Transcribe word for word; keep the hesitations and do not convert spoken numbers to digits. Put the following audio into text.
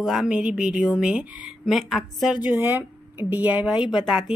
होगा मेरी वीडियो में मैं अक्सर जो है D I Y बताती।